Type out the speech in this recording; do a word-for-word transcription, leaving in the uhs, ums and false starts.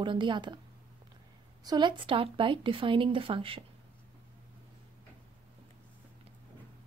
On the other. So let's start by defining the function.